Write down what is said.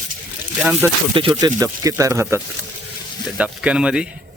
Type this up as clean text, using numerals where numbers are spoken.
त्यानंतर छोटे छोटे डबके तयार होतात. त्या डबक्यांमध्ये.